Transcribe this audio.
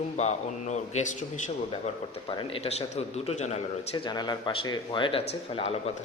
বা অন্য guest room হিসেবেও ব্যবহার করতে পারেন। এটার সাথেও দুটো জানালা রয়েছে, জানালার পাশে ভয়েড আছে, ফলে আলো বাতাস।